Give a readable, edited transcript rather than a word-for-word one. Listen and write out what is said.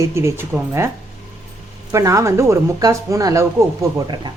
ஏற்றி வச்சுக்கோங்க. இப்போ நான் வந்து ஒரு 3/4 ஸ்பூன் அளவுக்கு உப்பு போட்டிருக்கேன்.